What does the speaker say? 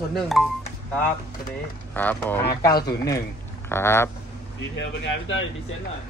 01ครับตัวนี้ ครับผม R901 ครับ Detail เป็นไงพี่เต้ย present หน่อย